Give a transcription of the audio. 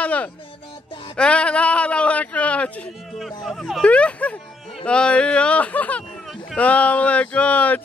Nada! É nada, molecote! Aí, ó! Ah, molecote!